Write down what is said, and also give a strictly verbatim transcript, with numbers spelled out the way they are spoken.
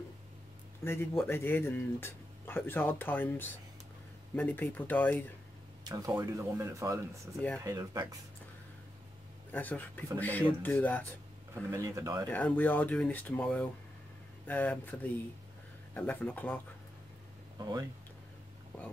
They did what they did, and it was hard times. Many people died. And that's why we do the one minute silence as Yeah. pay the respects. That's what people the millions. should do that. For the millions that died. Yeah, and we are doing this tomorrow um, for the eleven o'clock. Are we? Well,